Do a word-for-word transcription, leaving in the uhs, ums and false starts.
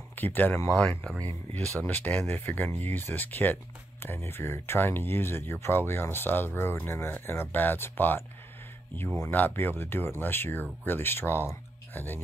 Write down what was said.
Keep that in mind. I mean, you just understand that if you're gonna use this kit, and if you're trying to use it, you're probably on the side of the road and in a, in a bad spot. You will not be able to do it unless you're really strong, and then